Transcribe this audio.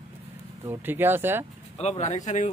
তো ঠিকে আছে। অলপ ৰানিং চানিং।